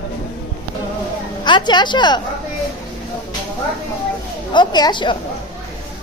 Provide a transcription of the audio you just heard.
আচ্ছা আসো, ওকে আসো।